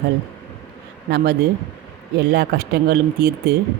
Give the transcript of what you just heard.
நமது எல்லா கஷ்டங்களும் தீர்த்து.